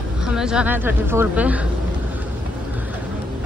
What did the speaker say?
हमें जाना है 34 पे।